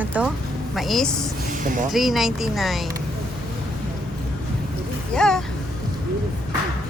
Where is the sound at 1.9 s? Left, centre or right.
Centre.